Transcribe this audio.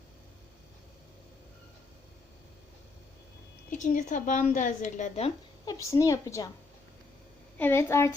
İkinci tabağımı da hazırladım. Hepsini yapacağım. Evet, artık.